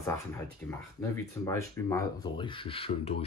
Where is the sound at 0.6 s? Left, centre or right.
Centre.